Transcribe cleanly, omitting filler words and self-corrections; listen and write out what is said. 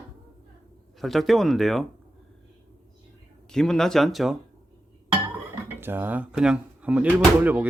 살짝 데웠는데요. 김은 나지 않죠? 자, 그냥 한번 1분 돌려보겠습니다.